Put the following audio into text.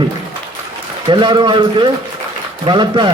எல்லாரும் அவருக்கு பலத்த.